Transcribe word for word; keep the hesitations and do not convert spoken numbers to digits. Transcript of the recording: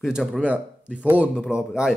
Quindi c'è un problema di fondo proprio, dai.